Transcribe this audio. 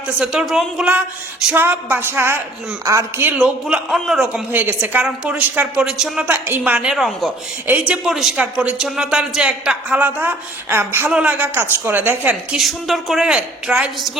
লাগতেছে। তো রুমগুলা সব বাসা আর কি লোকগুলো অন্যরকম হয়ে গেছে, কারণ পরিষ্কার পরিচ্ছন্নতা ইমানের অঙ্গ। এই যে পরিষ্কার পরিচ্ছন্নতার যে একটা আলাদা ভালো লাগা কাজ করে, দেখেন কি সুন্দর করে টাইলস।